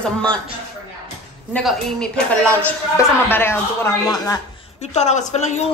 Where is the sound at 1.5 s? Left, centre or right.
Centre.